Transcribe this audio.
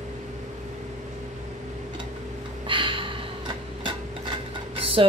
So